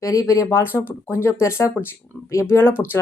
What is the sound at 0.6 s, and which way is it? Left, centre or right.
Speech, left.